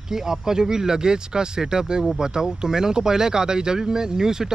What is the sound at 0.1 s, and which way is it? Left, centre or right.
Speech, centre.